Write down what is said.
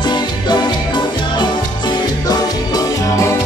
Chivito que cuñao, chivito que cuñao.